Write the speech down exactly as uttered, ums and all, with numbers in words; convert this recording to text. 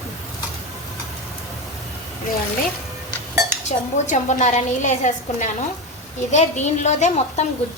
ఇదిగోండి, చెంబు చెంబున్నర నీళ్ళు వేసేసుకున్నాను. ఇదే దీనిలోదే మొత్తం గుజ్జు.